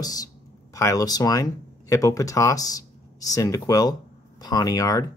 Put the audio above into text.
Piloswine, Hippopotas, Cyndaquil, Pawniard,